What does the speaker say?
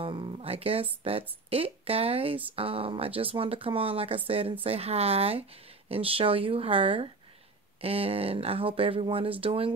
I guess that's it, guys. I just wanted to come on, like I said, and say hi and show you her. And I hope everyone is doing